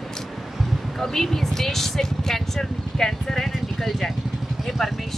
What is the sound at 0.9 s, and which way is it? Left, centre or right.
Speech, centre.